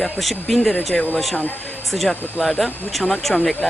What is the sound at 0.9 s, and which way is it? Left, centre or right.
Speech, centre.